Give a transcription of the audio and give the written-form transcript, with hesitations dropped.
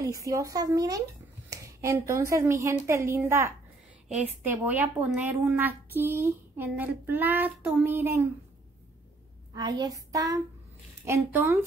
Deliciosas, miren. Entonces, mi gente linda, voy a poner una aquí en el plato, miren. Ahí está. Entonces,